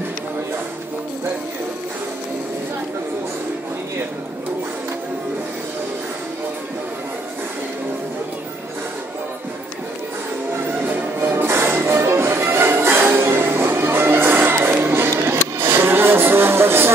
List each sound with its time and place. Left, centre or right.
10.5 s music: right